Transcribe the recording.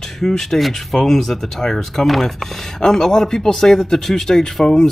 Two-stage foams that the tires come with. A lot of people say that the two-stage foams